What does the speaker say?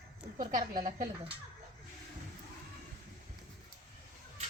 উপর কারগুলা ফেলে দাও।